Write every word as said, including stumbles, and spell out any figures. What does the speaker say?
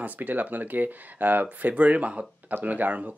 Hospital আপোনালোকে ফেব্ৰুৱাৰী মাহত আপোনালোকে আৰম্ভ।